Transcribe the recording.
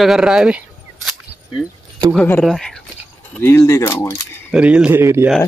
क्या कर रहा है भाई? तू क्या कर रहा है? रील देख रहा हूँ भाई। रील देख रही है।